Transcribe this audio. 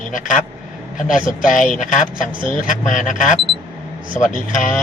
นี้นะครับ ท่านใดสนใจนะครับ สั่งซื้อทักมานะครับ สวัสดีครั